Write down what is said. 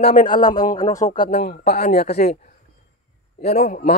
Namin alam ang ano sukat ng paa niya kasi yan oh,